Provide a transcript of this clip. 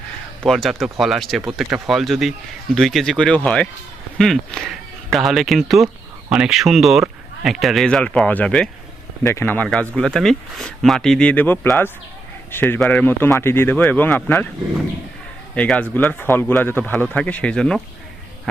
পর্যাপ্ত ফল আসছে। প্রত্যেকটা ফল যদি 2 কেজি করেও হয়, তাহলে কিন্তু অনেক সুন্দর একটা রেজাল্ট পাওয়া যাবে। দেখেন আমার গাছগুলোতে আমি মাটি দিয়ে দেবো, প্লাস শেষবারের মতো মাটি দিয়ে দেবো, এবং আপনার এই গাছগুলোর ফলগুলো যত ভালো থাকে সেই জন্য।